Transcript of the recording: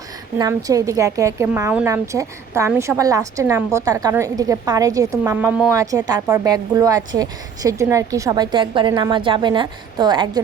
নামছে, এদিকে একে একে মাও নামছে। তো আমি সবার লাস্টে নামবো, তার কারণ এদিকে পাড়ে যেহেতু মামামও আছে, তারপর ব্যাগগুলো আছে, সেজন্য আর কি সবাই তো একবারে নামা যাবে না। তো একজন।